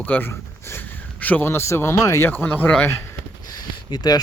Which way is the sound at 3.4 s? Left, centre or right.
Left.